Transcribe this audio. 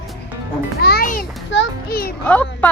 Hayır, çok iyi. Hoppa.